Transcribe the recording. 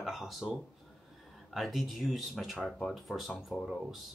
A hassle. I did use my tripod for some photos.